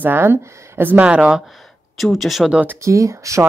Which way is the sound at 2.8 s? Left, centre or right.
Right.